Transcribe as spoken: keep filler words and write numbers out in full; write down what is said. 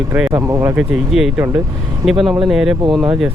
സംഭവങ്ങളൊക്കെ ചേഞ്ച് ചെയ്തിട്ടുണ്ട്. ഇനിയിപ്പോൾ നമ്മൾ നേരെ പോകുന്നത്.